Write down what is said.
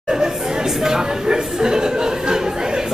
Is a cop.